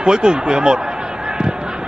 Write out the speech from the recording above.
Cuối cùng của hiệp 1.